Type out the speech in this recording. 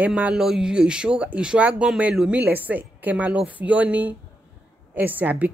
Ẹ máa lọ yọ ìṣó agbọ́nmọ ẹlòmíì lẹ́sẹ̀, kẹ́ máa lọ yọ ní ẹsẹ̀ àbí.